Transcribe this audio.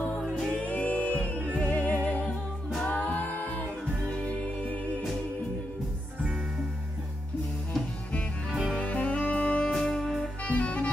Only in my dreams.